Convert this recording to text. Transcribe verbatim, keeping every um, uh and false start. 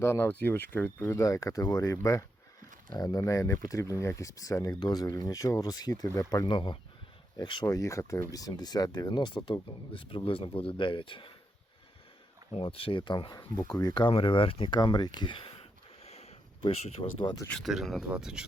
Дана автівочка відповідає категорії Б. Е, На неї не потрібно ніяких спеціальних дозволів, нічого. Розхід іде пального. Якщо їхати вісімдесят дев'яносто, то десь приблизно буде дев'ять. От, ще є там бокові камери, верхні камери, які пишуть у вас двадцять чотири на двадцять чотири.